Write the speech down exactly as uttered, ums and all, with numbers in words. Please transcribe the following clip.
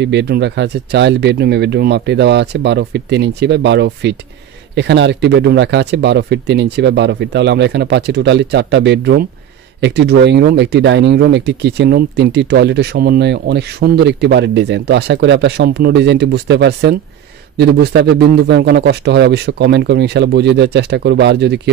Bedroom রাখা আছে, child bedroom, এই বেডরুম মাপটি দেওয়া আছে বারো ফিট তিন ইঞ্চি বাই বারো ফিট। এখানে আরেকটি বেডরুম রাখা আছে বারো ফিট তিন ইঞ্চি বাই বারো ফিট। তাহলে আমরা এখানে পাচ্ছি টোটালি চারটা বেডরুম, একটি ড্রয়িং রুম, একটি ডাইনিং রুম, একটি কিচেন রুম, তিনটি টয়লেটের সমন্বয়ে অনেক সুন্দর একটি বাড়ির ডিজাইন। তো আশা করি আপনারা সম্পূর্ণ ডিজাইনটি বুঝতে পারছেন। যদি বুঝতে আপনি বিন্দু পরিমাণ কোনো কষ্ট হয় অবশ্যই কমেন্ট করবেন, ইনশাআল্লাহ বুঝিয়ে দেওয়ার চেষ্টা করবো। আর যদি কেউ